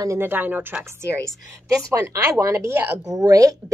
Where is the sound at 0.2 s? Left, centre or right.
Right.